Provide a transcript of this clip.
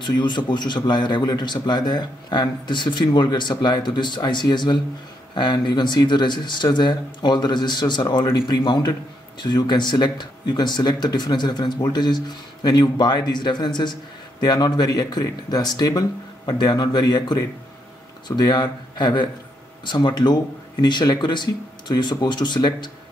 So you're supposed to supply a regulated supply there, and this 15 volt gets supplied to this IC as well. And you can see the resistors there. All the resistors are already pre-mounted, so you can select the different reference voltages. When you buy these references, they are not very accurate. They are stable, but they are not very accurate. So they have a somewhat low initial accuracy. So you're supposed to select